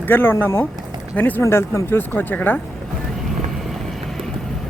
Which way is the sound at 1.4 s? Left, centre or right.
Left.